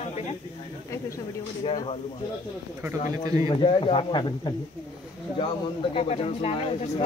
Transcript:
Photo भी लेते जाइए। जामवंत के वचन सुनाए।